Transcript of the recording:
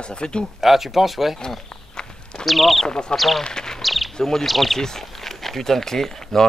Ça fait tout. Ah, tu penses, ouais. C'est mort, ça passera pas. C'est au moins du 36. Putain de clé. Non.